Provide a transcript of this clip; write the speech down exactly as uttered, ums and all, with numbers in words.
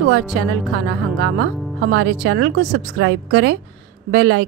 To our channel Khana Hungama. हमारे channel को subscribe करें, बेल आइकन।